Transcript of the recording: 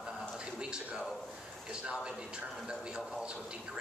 A few weeks ago, it's now been determined that we help also degrade.